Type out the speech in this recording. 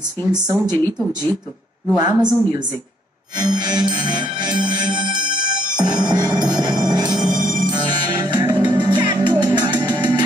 Theme Song de Little Dito, no Amazon Music.